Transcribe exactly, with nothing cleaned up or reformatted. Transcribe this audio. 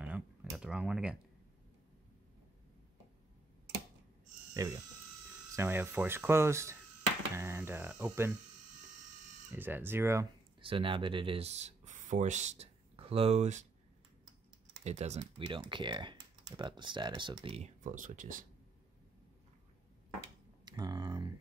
Oh, no, I got the wrong one again. There we go. So now we have force closed and uh, open is at zero. So now that it is forced closed, it doesn't, we don't care about the status of the float switches. Um,